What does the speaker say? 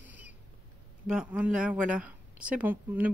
Ben là, voilà, c'est bon.